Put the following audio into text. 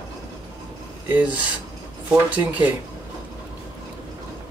Is 14K.